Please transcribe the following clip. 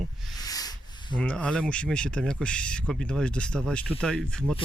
No, ale musimy się tam jakoś kombinować, dostawać. Tutaj w